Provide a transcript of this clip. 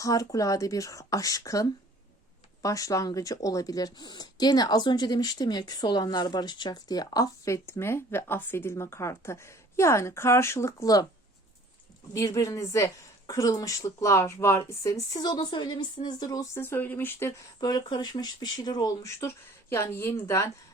Harikulade bir aşkın başlangıcı olabilir. Gene az önce demiştim ya, küs olanlar barışacak diye, affetme ve affedilme kartı. Yani karşılıklı birbirinize kırılmışlıklar var ise siz ona söylemişsinizdir, o size söylemiştir. Böyle karışmış bir şeyler olmuştur. Yani yeniden